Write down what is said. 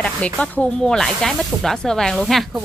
Đặc biệt có thu mua lại trái mít cục đỏ xơ vàng luôn ha. Khu